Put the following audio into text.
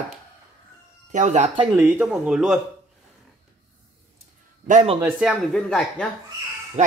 Theo giá thanh lý cho mọi người luôn. Đây mọi người xem cái viên gạch nhá. Gạch.